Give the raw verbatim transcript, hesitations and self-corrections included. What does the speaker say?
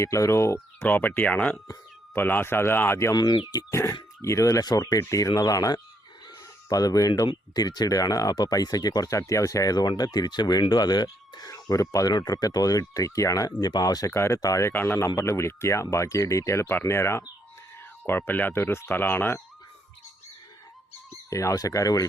ഒരു പ്രോപ്പർട്ടിയാണ്. ഇപ്പോൾ ലാസ്റ്റ് അത് ആദ്യം ഇരുപത് ലക്ഷം ഉറുപ്പ്യ ഇട്ടിരുന്നതാണ്. അപ്പോൾ അത് വീണ്ടും തിരിച്ചിടുകയാണ്. അപ്പോൾ പൈസയ്ക്ക് കുറച്ച് അത്യാവശ്യമായതുകൊണ്ട് തിരിച്ച് വീണ്ടും അത് ഒരു പതിനെട്ട് റുപ്യ തോതിൽ ഇട്ടിരിക്കുകയാണ്. ഇനിയിപ്പോൾ ആവശ്യക്കാർ താഴെ കാണുന്ന നമ്പറിൽ വിളിക്കുക, ബാക്കി ഡീറ്റെയിൽ പറഞ്ഞുതരാം. കുഴപ്പമില്ലാത്തൊരു സ്ഥലമാണ്. ഈ ആവശ്യക്കാർ വിളി.